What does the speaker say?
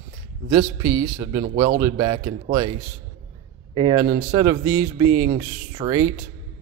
This piece had been welded back in place, and instead of these being straight